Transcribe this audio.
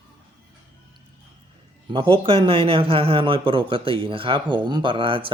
มาพบกันในแนวทางฮานอยปกตินะครับผมประจ